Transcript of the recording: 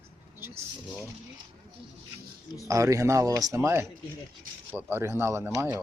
Число. А оригіналу у вас немає? Оригінала немає?